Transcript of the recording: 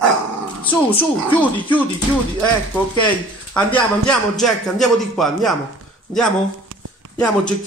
Su, su, chiudi, chiudi, chiudi. Ecco, ok. Andiamo, andiamo, Jack, andiamo di qua, andiamo. Andiamo? Andiamo, Jack.